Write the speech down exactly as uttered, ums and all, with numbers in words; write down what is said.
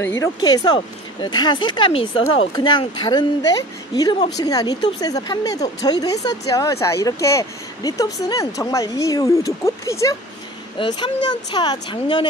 이렇게 해서 다 색감이 있어서 그냥 다른데 이름 없이 그냥 리톱스에서 판매도 저희도 했었죠. 자, 이렇게 리톱스는 정말 이 요, 요, 꽃 피죠? 삼 년차 작년에.